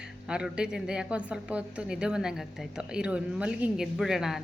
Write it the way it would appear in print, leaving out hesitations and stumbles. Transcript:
ಆ ರೊಟ್ಟಿ ತಿಂದೆ. ಯಾಕೋ ಒಂದು ಸ್ವಲ್ಪ ಹೊತ್ತು ನಿದ್ದೆ ಬಂದಂಗೆ ಆಗ್ತಾಯಿತ್ತು. ಇರು, ಮಲ್ಗಿ ಹಿಂಗೆ ಎದ್ಬಿಡೋಣ.